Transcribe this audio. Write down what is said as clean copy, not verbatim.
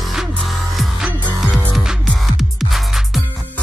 (no speech)